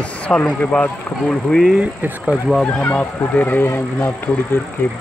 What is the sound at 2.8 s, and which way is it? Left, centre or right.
Speech, left.